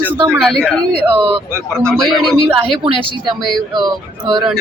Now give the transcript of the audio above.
सुद्धा म्हणाले की मुंबई आणि मी आहे पुण्याची, त्यामुळे घर आणि.